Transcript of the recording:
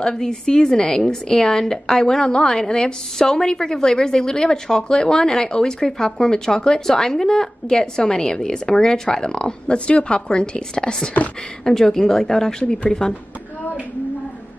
Of these seasonings, and I went online and they have so many freaking flavors. They literally have a chocolate one, and I always crave popcorn with chocolate, so I'm gonna get so many of these and we're gonna try them all. Let's do a popcorn taste test. I'm joking, but like that would actually be pretty fun.